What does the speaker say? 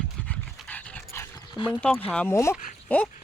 เบิ่งทองขาว หมู หมู หมู